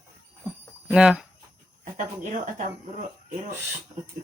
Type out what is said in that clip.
Na. Ata pag iro, ata iro, iro.